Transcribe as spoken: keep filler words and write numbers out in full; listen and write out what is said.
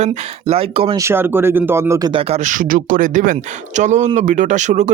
Like, comment, share করে কিন্তু অন্যকে দেখার সুযোগ করে দিবেন। চলুন, ভিডিওটা শুরু করি।